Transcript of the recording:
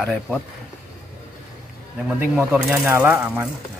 Repot. Yang penting motornya nyala aman.